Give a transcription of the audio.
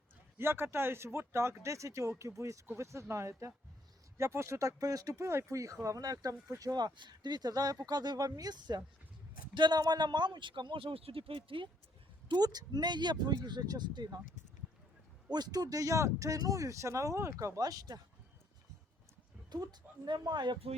Я катаюсь вот так, 10 років близько, ви це знаєте. Я просто так переступила і поїхала, вона як там почала. Дивіться, зараз я показую вам місце, де нормальна мамочка може ось сюди прийти. Тут не є проїжджа частина. Ось тут, де я тренуюся на роликах, бачите? Тут немає проїжджої.